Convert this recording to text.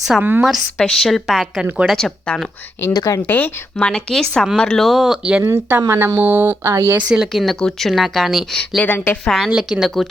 Summer special pack అని కూడా చెప్తాను. ఎందుకంటే మనకి సమ్మర్లో ఎంత మనము ఏసీల కింద కూర్చున్నా కానీ, లేదంటే ఫ్యాన్ల కింద.